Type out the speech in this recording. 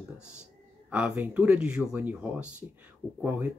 A aventura de Giovanni Rossi, o qual